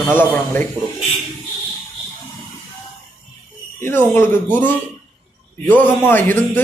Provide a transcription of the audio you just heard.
நல்ல பலன்களை கொடுக்கும். இது உங்களுக்கு குரு யோகமாக இருந்து.